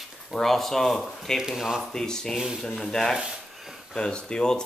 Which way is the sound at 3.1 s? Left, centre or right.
Centre.